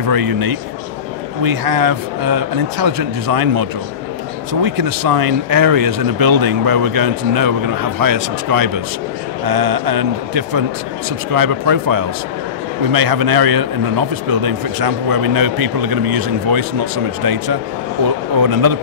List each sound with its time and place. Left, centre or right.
0.1 s speech: right
4.6 s speech: right